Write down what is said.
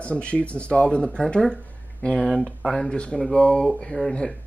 Some sheets installed in the printer, and I'm just going to go here and hit